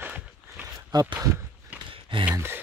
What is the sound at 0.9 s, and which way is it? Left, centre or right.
Speech, right.